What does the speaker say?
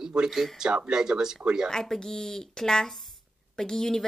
Boleh catch up belajar bahasa Korea. I pergi kelas, pergi universiti.